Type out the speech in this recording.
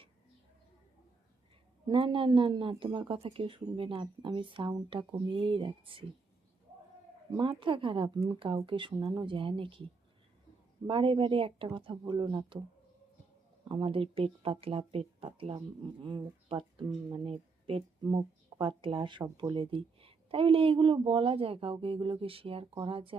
না না না না, তোমার কথা কেউ শুনবে না, আমি সাউন্ডটা কমিয়েই রাখছি। মাথা খারাপ, কাউকে শোনানো যায় নাকি? বারে বারে একটা কথা বলো না তো। আমাদের পেট পাতলা, পেট পাতলা, মুখ মানে পেট মুখ পাতলা সব বলে দিই, তাই বলে এগুলো বলা যায় কাউকে? এগুলোকে শেয়ার করা যায়?